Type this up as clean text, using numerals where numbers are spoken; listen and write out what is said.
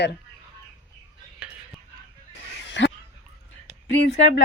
Prince का।